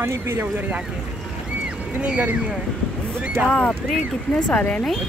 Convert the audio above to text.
पानी पी रहे उधर जाके, इतनी गर्मी है, उनको भी प्यास। बाप रे, कितने सारे हैं नहीं?